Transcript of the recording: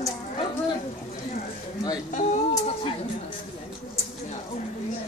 Hoi.